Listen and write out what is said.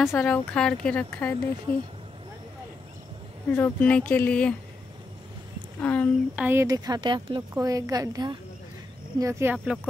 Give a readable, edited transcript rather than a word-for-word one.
सारा उखाड़ के रखा है, देखिए रोपने के लिए। आइए दिखाते हैं आप लोग को एक गड्ढा, जो कि आप लोग को।